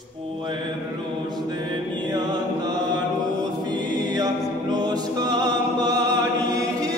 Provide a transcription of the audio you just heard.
Pueblos de mi Andalucía, los campanilleros.